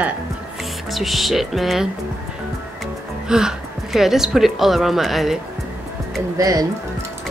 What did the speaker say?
Fix your shit, man. Okay, I just put it all around my eyelid. And then